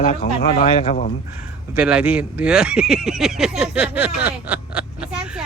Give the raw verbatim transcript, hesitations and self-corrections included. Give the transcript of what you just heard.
รักของพ่อน้อยนะครับผมมันเป็นอะไรที่ พี่แซมเสียบให้หน่อยพี่แซมเสียบ.